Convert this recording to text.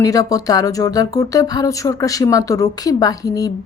নিরাপত্তা আরও জোরদার করতে ভারত সরকার সীমান্ত রক্ষী বাহিনী।